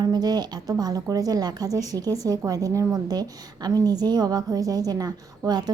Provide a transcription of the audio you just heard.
মেয়ে যে এত ভালো করে যে লেখা যে শিখেছে কয়দিনের মধ্যে, আমি নিজেই অবাক হয়ে যাই যে না, ও এত।